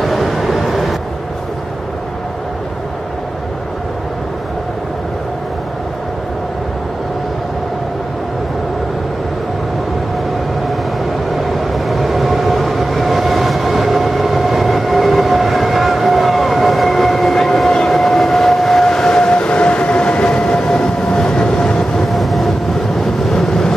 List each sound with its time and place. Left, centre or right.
0.0 s train: centre
11.3 s train: centre
22.1 s train: centre
22.9 s vehicle: centre